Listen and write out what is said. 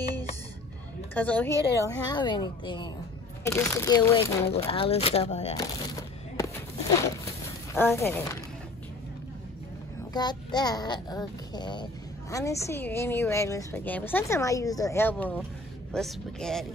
Because over here they don't have anything. Just to get away from with all this stuff I got. Okay. Got that. Okay. I didn't see any regular spaghetti, but sometimes I use the elbow for spaghetti.